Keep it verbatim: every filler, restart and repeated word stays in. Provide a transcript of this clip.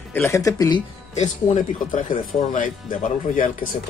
El agente Peely es un épico traje de Fortnite de Battle Royale que se